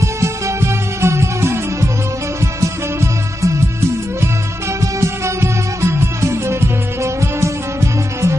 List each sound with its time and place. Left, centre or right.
0.0 s music: right
3.0 s music: right
4.7 s music: right